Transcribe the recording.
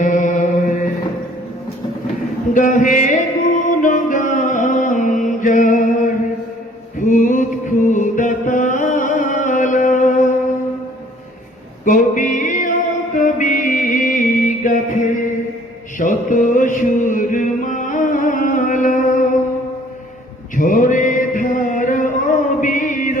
গাহে গুণগান যার খুদ খুদা তালা, কবি ও কবি গাথে শত সুরমালা, ঝরে ধারা অবিরত।